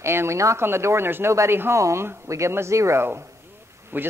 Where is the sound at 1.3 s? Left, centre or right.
Right.